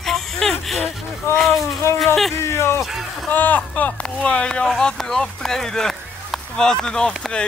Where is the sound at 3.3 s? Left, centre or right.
Left.